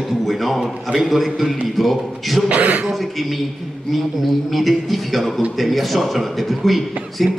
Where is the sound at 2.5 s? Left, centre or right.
Right.